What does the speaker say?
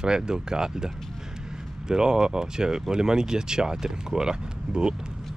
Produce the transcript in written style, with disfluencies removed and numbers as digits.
Fredda o calda. Però, cioè, ho le mani ghiacciate ancora. Boh.